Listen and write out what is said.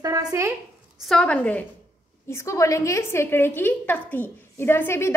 तरह से 100 बन गए। इसको बोलेंगे सैकड़े की तख्ती। इधर से भी।